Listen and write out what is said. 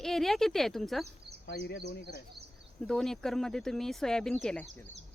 Area किती आहे तुमचा? हा एरिया 2 एकर आहे. 2 एकरमध्ये तुम्ही सोयाबीन केलाय. केलंय.